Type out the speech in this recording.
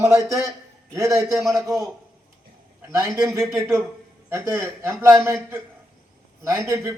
అమలైతే ఏదైతే మనకు 1952 అయితే ఎంప్లాయ్మెంట్ 1950.